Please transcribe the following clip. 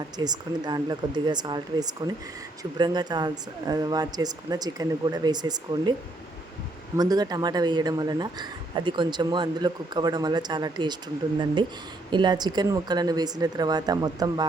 చేసుకొని దాంట్లో కొద్దిగా సాల్ట్ వేసుకొని శుభ్రంగా వాష్ చేసుకున్న చికెన్ కూడా వేసేసుకోండి. ముందుగా టమాటా వేయడం వలన అది కొంచెము అందులో కుక్ అవ్వడం వల్ల చాలా టేస్ట్ ఉంటుందండి. ఇలా చికెన్ ముక్కలను వేసిన తర్వాత మొత్తం బాగా.